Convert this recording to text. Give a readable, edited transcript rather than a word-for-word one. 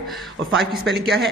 और 5 की स्पेलिंग क्या है?